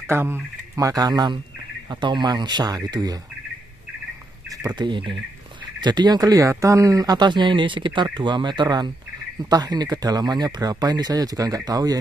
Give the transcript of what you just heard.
Makanan atau mangsa gitu ya. Seperti ini. Jadi yang kelihatan atasnya ini sekitar 2 meteran. Entah ini kedalamannya berapa, ini saya juga nggak tahu ya.